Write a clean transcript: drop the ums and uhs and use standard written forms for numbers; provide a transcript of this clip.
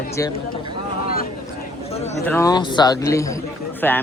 जय मित्रांनो, सगळी.